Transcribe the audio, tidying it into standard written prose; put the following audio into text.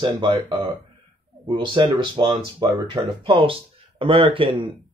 We will send a response by return of post. American.